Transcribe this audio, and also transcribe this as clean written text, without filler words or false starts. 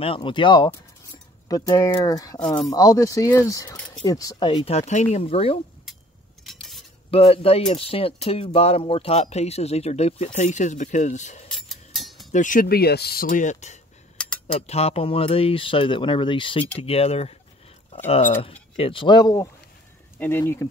Mountain with y'all. But there, all this is, it's a titanium grill. But they have sent two bottom or top pieces. These are duplicate pieces because there should be a slit up top on one of these so that whenever these seat together, it's level, and then you can